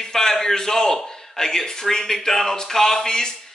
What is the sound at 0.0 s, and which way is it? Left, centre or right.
Speech, centre.